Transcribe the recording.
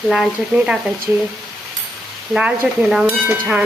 लाल चटणी टाकायची. लाल चटणीला मस्त छान.